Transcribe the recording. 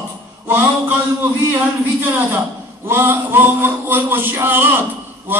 وأوقدوا فيها الفتنة والشعارات.